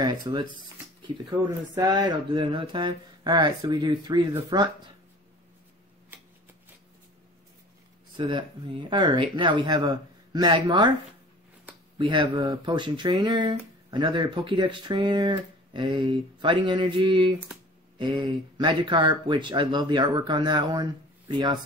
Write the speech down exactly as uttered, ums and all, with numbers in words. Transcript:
Alright, so let's keep the code on the side. I'll do that another time. Alright, so we do three to the front. So that we, alright, now we have a Magmar. We have a Potion Trainer, another Pokédex Trainer, a Fighting Energy, a Magikarp, which I love the artwork on that one. Pretty awesome.